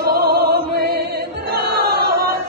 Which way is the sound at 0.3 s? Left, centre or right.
Right.